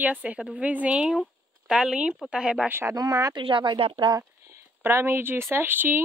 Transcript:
E a cerca do vizinho tá limpo, tá rebaixado o mato, já vai dar pra medir certinho.